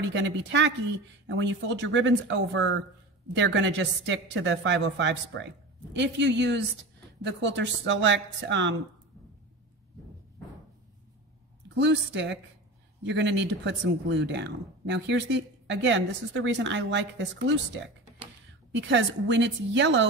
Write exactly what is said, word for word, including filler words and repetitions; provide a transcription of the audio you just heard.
Gonna be tacky, and when you fold your ribbons over, they're gonna just stick to the five oh five spray. If you used the Quilters Select um, glue stick, you're gonna need to put some glue down. Now here's the, again, this is the reason I like this glue stick, because when it's yellow,